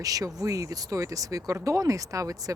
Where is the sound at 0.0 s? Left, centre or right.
Right.